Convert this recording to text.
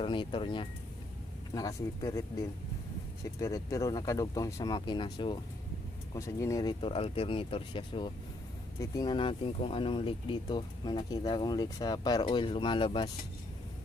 Alternator niya. Naka-separate din. Separate pero nakadugtong siya sa makina. So kung sa generator, alternator siya. So titingnan natin kung anong leak dito. May nakita akong leak sa fire oil lumalabas.